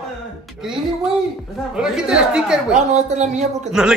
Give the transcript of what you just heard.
¿Qué dile, güey? No le quite el sticker, güey. Ah, no, esta es la mía porque No le